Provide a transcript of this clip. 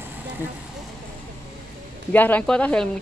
Ya arrancó desde el.